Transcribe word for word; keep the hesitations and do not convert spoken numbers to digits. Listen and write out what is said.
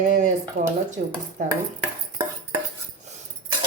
ఏమేమి వేసుకోవాలో చూపిస్తాను.